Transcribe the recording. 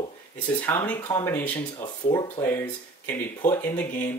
It says how many combinations of 4 players can be put in the game.